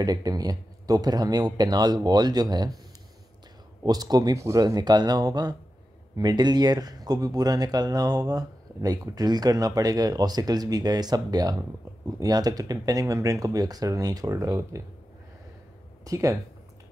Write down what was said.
है, तो फिर हमें वो कैनाल वॉल जो है उसको भी पूरा निकालना होगा, मिडिल ईयर को भी पूरा निकालना होगा, लाइक ड्रिल करना पड़ेगा, ऑसिकल्स भी गए, सब गया, यहाँ तक तो टिम्पेनिक मेम्ब्रेन को भी अक्सर नहीं छोड़ रहे होते, ठीक है।